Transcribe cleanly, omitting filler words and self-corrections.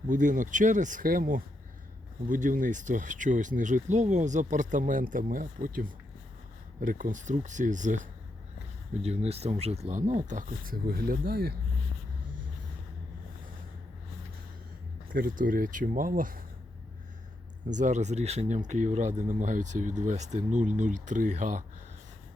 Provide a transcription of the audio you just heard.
Будинок через схему будівництва чогось нежитлового з апартаментами, а потім реконструкції з будівництвом житла. Ну, отак оце виглядає. Територія чимала. Зараз рішенням Київради намагаються відвести 0,03 га.